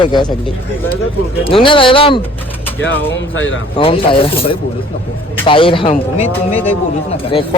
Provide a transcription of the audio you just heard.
काय सगळी नुन्या साईराम. ओम साईराम. ओम साईराम. काही बोलूच नको. साईराम. तुम्ही काही बोलूच नका.